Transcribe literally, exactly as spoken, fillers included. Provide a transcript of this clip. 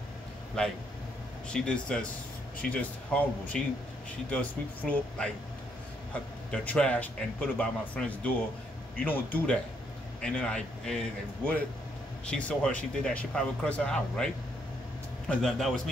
Like, she just does, she just horrible. She, she does sweep floor, like, her, the trash and put it by my friend's door. You don't do that. And then I, and, and what she saw her, she did that, she probably cursed her out, right? And that, that was me.